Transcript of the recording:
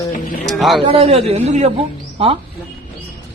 మాట్లాడలేదు ఎందుకు చెప్పు? ఆ?